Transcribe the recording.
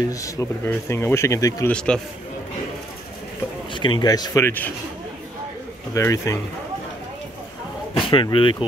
A little bit of everything. I wish I can dig through this stuff, but just getting you guys footage of everything. It's been really cool.